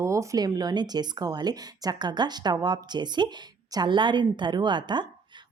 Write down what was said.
లో ఫ్లేమ్లోనే చేసుకోవాలి. చక్కగా స్టవ్ ఆఫ్ చేసి చల్లారిన తరువాత.